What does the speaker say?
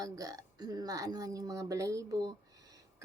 Maanuhan yung mga balahibo.